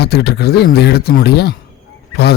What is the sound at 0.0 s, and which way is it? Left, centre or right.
Speech, left.